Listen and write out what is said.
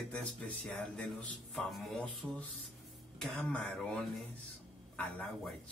Especial de los famosos camarones al agua.